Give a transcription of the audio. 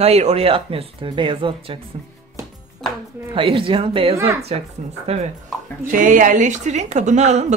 Hayır, oraya atmıyorsun tabii. Beyazı atacaksın. Hayır canım, beyazı atacaksınız tabii. Şeye yerleştirin, kabına alın.